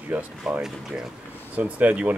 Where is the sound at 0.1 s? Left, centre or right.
Right.